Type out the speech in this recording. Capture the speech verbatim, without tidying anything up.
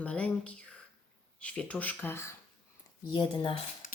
Maleńkich świeczuszkach. Jedna.